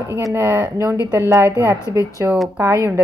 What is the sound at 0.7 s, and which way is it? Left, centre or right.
Speech, right.